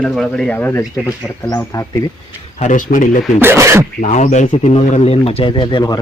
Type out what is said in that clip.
ಒಳಗಡೆ ಯಾವ್ಯಾವ ವೆಜಿಟೇಬಲ್ಸ್ ಬರುತ್ತಲ್ಲ ಅವನ್ನ ಹಾಕ್ತೀವಿ, ಹಾರ್ವೆಸ್ಟ್ ಮಾಡಿ ಇಲ್ಲೇ ತಿಂತೀವಿ. ನಾವು ಬೆಳೆಸಿ ತಿನ್ನೋದ್ರಲ್ಲಿ ಏನು ಮಜಾ ಇದೆ, ಅದೆಲ್ಲ ಹೊರಗಡೆ.